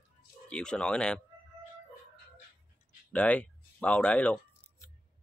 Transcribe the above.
Chịu sao nổi anh em. Đế, bao đế luôn.